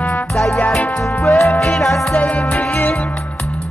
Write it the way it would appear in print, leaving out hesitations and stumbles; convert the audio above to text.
Tired to work in a slavery.